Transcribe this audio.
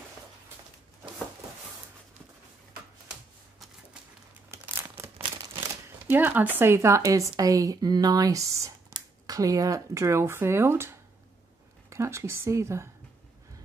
Yeah, I'd say that is a nice clear drill field. You can actually see the